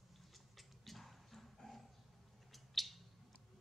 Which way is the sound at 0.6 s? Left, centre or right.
Centre.